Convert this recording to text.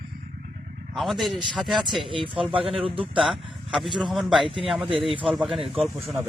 আমাদের সাথে আছে এই ফল বাগানের উদ্যোক্তা হাফিজুর রহমান ভাই, তিনি আমাদের এই ফল বাগানের গল্প শোনাবেন।